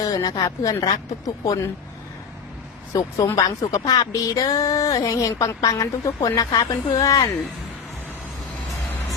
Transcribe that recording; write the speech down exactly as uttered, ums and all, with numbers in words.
นะคะ เพื่อนรักทุกๆคน สุขสมหวังสุขภาพดีเด้อเฮงๆปังๆกันทุกๆคนนะคะ เพื่อนๆ